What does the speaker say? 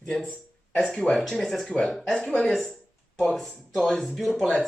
Więc SQL. Czym jest SQL? SQL to jest zbiór poleceń.